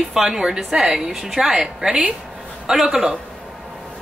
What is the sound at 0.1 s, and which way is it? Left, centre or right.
Speech, centre.